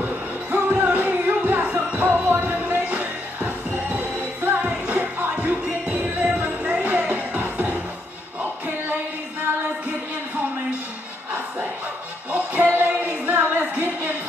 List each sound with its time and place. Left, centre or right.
0.0 s music: right
12.3 s music: right
13.5 s a sound: right